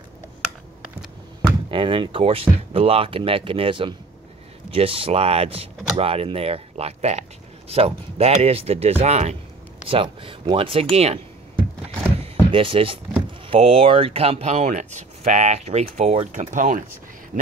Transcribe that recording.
And then, of course, the locking mechanism just slides right in there like that. So that is the design. So once again, this is Ford components, factory Ford components.